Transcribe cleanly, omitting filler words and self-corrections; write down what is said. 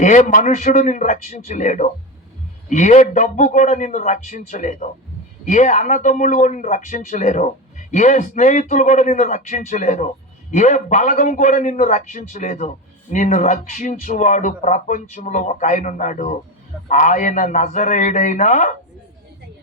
ఏ మనుష్యుడు నిన్ను రక్షించలేడు. ఏ డబ్బు కూడా నిన్ను రక్షించలేదు. ఏ అన్నదమ్ములు కూడా నిన్ను రక్షించలేరు. ఏ స్నేహితులు కూడా నిన్ను రక్షించలేరు. ఏ బలగం కూడా నిన్ను రక్షించలేదు. నిన్ను రక్షించువాడు ప్రపంచంలో ఒక ఆయన ఉన్నాడు. ఆయన నజరేయుడైన.